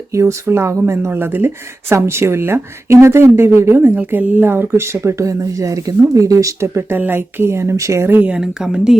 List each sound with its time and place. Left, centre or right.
0.1 s speech: right
8.3 s a woman's voice: centre